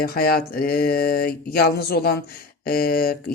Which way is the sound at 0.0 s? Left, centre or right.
Left.